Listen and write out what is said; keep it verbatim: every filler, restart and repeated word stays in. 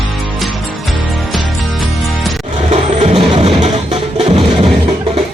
(no speech)